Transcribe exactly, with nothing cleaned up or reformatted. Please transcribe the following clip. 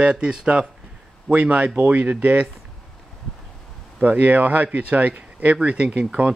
About this stuff. We may bore you to death, but yeah, I hope you take everything in context.